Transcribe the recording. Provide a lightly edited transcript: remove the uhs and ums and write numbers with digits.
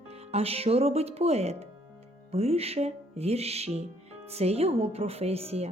А що робить поет? Пише вірші. Це його професія.